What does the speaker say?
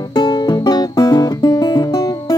(no speech)